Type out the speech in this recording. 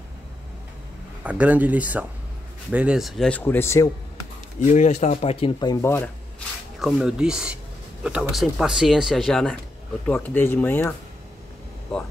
A grande lição. Beleza, já escureceu e eu já estava partindo para ir embora. E como eu disse, eu estava sem paciência já, né? Eu tô aqui desde manhã. Ó.